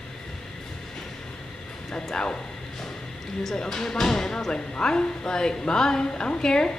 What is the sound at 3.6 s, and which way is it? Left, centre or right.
A man's voice, centre.